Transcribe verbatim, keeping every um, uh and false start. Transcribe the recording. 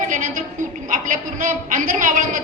म्हटल्यानंतर कुटुंब आपल्या पूर्ण आंदर मावळामध्ये.